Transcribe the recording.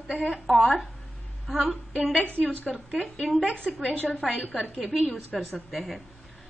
हैं और हम इंडेक्स यूज करके index sequential file करके भी यूज कर सकते हैं।